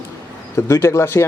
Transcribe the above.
তো দুইটা গ্লাসই।